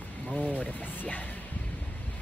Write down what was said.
Bora passear.